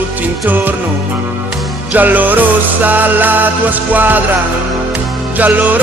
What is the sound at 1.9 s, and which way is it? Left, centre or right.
Music, right.